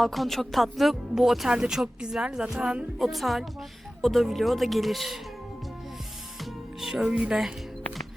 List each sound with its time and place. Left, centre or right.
0.0 s speech: centre
3.0 s speech: centre
6.4 s music: centre
7.1 s speech: right